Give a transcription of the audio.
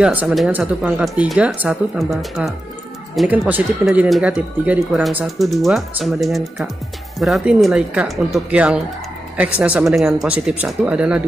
Sama dengan 1 pangkat 3, 1 tambah K. Ini kan positif pindah jadi negatif. 3 dikurang 1, 2 sama dengan K. Berarti nilai K untuk yang X-nya sama dengan positif 1 adalah